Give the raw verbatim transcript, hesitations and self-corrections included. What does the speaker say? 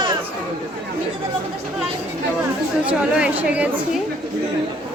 তো চলো, এসে গেছি।